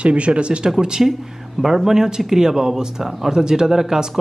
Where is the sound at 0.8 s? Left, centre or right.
Right.